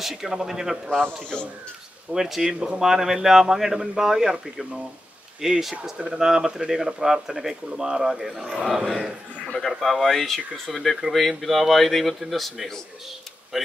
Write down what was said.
രക്ഷിക്കണമെന്ന് ഞങ്ങൾ പ്രാർത്ഥിക്കുന്നു. പുകഴ്ചയും ബഹുമാനമെല്ലാം അങ്ങയുടെ മുൻപാകെ അർപ്പിക്കുന്നു. യേശു ക്രിസ്തുവിന്റെ നാമത്തിലെ ഞങ്ങളുടെ പ്രാർത്ഥന കൈക്കൊള്ളുമാറാകണമേ. നമ്മുടെ കർത്താവായ യേശു ക്രിസ്തുവിന്റെ കൃപയും പിതാവായ ദൈവത്തിന്റെ സ്നേഹവും.